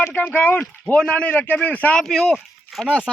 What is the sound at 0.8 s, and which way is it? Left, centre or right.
A man's voice, centre.